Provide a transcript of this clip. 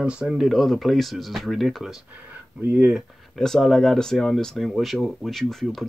Transcended other places. It's ridiculous. But yeah, that's all I got to say on this thing. What you feel, put